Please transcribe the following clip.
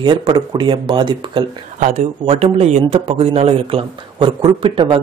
ஏற்படக்கூடிய பாதிப்புகள் அது உடம்புல எந்த பகுதினாலும் இருக்கலாம். ஒரு குறிப்பிட்ட